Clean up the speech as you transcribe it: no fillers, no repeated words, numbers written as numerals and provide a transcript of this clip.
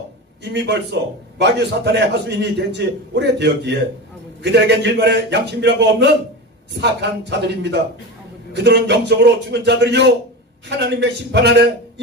이미 벌써 마귀 사탄의 하수인이 된 지 오래되었기에 그들에겐 일말의 양심이라고 없는 사악한 자들입니다. 그들은 영적으로 죽은 자들이요 하나님의 심판 아래.